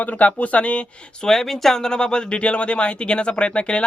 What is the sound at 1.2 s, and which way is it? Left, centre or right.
A man's voice, centre.